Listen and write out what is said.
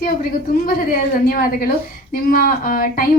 ಪ್ರತಿಯೊಬ್ಬರಿಗೂ ತುಂಬ ಹೃದಯದ ಧನ್ಯವಾದಗಳು. ನಿಮ್ಮ ಟೈಮ್.